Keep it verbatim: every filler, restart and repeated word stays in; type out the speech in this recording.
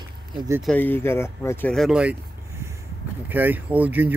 I did tell you you got a right side headlight. Okay, all the ginger.